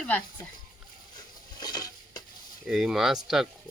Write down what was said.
বাচ্চা। এই মাছটা।